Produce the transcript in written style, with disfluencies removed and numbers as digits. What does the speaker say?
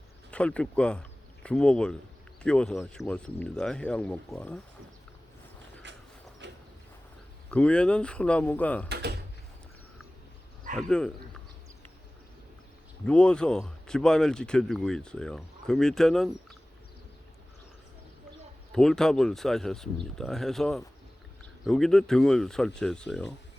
철쭉과 주목을 끼워서 심었습니다. 해양목과. 그 위에는 소나무가 아주 누워서 집안을 지켜주고 있어요. 그 밑에는 돌탑을 싸셨습니다. 해서 여기도 등을 설치했어요.